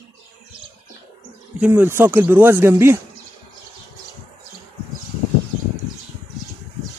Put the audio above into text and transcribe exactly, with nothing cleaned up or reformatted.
يتم الصاق البرواز جنبيه.